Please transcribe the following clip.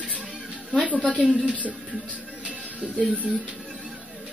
Non, il faut pas qu'elle me double cette pute de Daisy.